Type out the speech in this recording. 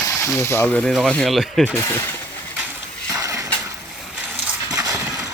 นี่สาวเหลือน้อยๆทั้งนั้นเลย